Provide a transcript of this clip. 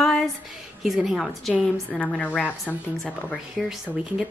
He's gonna hang out with James, and then I'm gonna wrap some things up over here so we can get